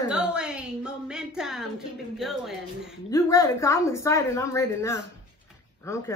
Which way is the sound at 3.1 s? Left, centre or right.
Centre.